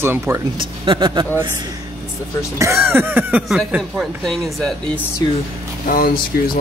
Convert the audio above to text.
Important. Well, that's the first important thing. Second important thing is that these two Allen screws